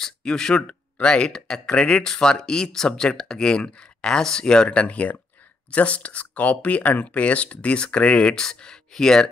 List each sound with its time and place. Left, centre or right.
0.0 s speech: centre